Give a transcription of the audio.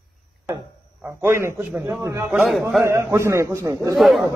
हाँ, कोई नहीं, कुछ भी नहीं, कुछ नहीं, कुछ नहीं, कुछ नहीं। इसको।